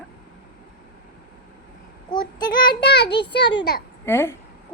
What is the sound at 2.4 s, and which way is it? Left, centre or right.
Speech, centre.